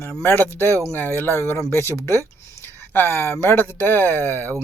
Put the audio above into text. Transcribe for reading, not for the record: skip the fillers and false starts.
மேடத்திட்ட உங்கள் எல்லா விவரம் பேசிவிட்டு மேடத்திட்ட.